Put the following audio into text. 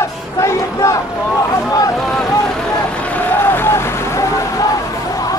سيدنا محمد.